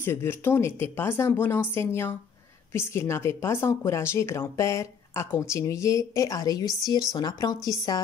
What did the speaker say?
Burton n'était pas un bon enseignant, puisqu'il n'avait pas encouragé grand-père à continuer et à réussir son apprentissage.